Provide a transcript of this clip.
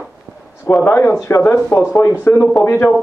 Składając świadectwo o swoim Synu, powiedział